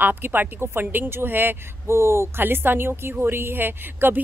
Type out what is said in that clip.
आपकी पार्टी को फंडिंग जो है वो खालिस्तानियों की हो रही है। कभी।